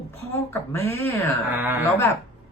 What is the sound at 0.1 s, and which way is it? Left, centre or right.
Speech, centre.